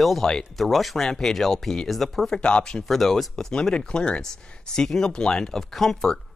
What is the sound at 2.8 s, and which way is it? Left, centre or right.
Speech, centre.